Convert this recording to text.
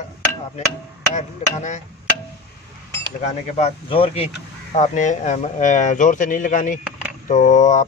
आपने बाहर लगाना है। लगाने के बाद ज़ोर की आपने ज़ोर से नहीं लगानी, तो आप।